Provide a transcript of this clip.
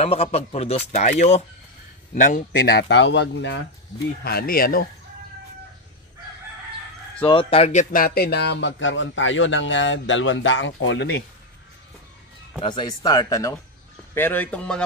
Makapag-produce tayo ng tinatawag na bee honey, ano? So target natin na magkaroon tayo ng 200 colony sa start, ano? Pero itong mga